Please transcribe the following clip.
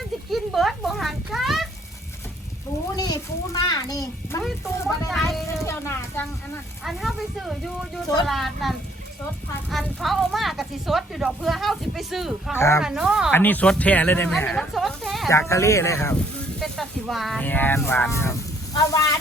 จะกินเบิร์ดบ่หันจ้า ปูนี่ปูมานี่ มันตูบ่ได้ ไปเที่ยวหน้าจังอันนั้น อันเฮาไปซื้ออยู่ตลาดนั่น สดผัก อันเขาเอามากะสิสดอยู่ดอกเพื่อเฮาสิไปซื้อเขา ครับ น่ะเนาะ อันนี้สดแท้เลยได้ไหม อันนี้มันสดแท้ จากทะเลเลยครับ เป็นตาสิหวาน แมนหวานครับ เอาหวาน